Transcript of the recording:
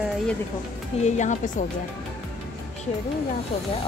ये देखो, ये यहाँ पे सो गया शेरू, यहाँ सो गया।